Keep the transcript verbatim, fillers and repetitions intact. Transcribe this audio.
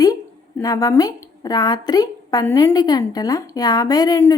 నవమి రాత్రి పన్నెండు గంటల యాభై రెండు.